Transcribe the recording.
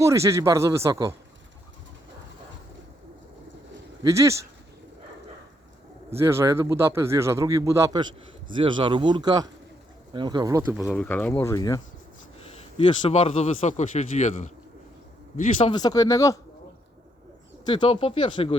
Góry siedzi bardzo wysoko. Widzisz? Zjeżdża jeden Budapeszt, zjeżdża drugi Budapeszt, zjeżdża Rumunka. Ja mam chyba wloty pozamykane, a może i nie. I jeszcze bardzo wysoko siedzi jeden. Widzisz tam wysoko jednego? Ty, to po pierwszej godzinie.